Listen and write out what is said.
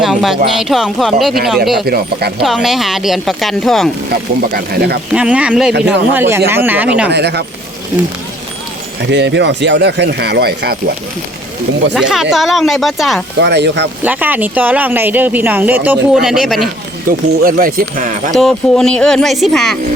น้องบักใหญ่ท้องพร้อมเด้อพี่น้องเด้อ พี่น้องประกัน ท้องใน5 เดือนประกันท้อง ครับผมประกันให้นะครับ งามๆเลยพี่น้องงัวเลี้ยงหนังหนาพี่น้อง ได้นะครับให้พี่น้องเสียเอาเด้อขึ้น500ค่าตรวจผมบ่เสีย ราคาต่อรองได้บ่จ้า ก็ได้อยู่ครับ ราคานี่ต่อรองได้เด้อพี่น้องเด้อตัวผู้นั่นเด้บัดนี้ ตัวผู้เอิ้นไว้15,000 ตัวผู้นี่เอิ้นไว้15